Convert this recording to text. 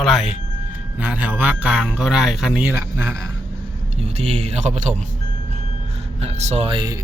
าไหร่ นะแถวภาคกลางก็ได้คันนี้แหละนะฮะ อยู่ที่นครปฐม นะซอย